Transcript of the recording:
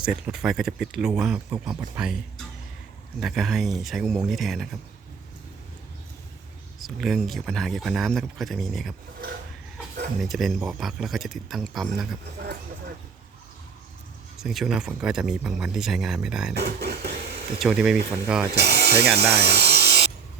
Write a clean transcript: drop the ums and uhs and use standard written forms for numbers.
เสร็จรถไฟก็จะปิดรั้วเพื่อความปลอดภัย แล้วก็ให้ใช้อุโมงค์นี้แทนนะครับ ส่วนเรื่องเกี่ยวปัญหาเกี่ยวกับน้ำนะครับ ก็จะมีเนี่ยครับ ตรงนี้จะเป็นบ่อพักแล้วก็จะติดตั้งปั๊มนะครับ ซึ่งช่วงหน้าฝนก็จะมีบางวันที่ใช้งานไม่ได้นะครับ แต่ช่วงที่ไม่มีฝนก็จะใช้งานได้ครับ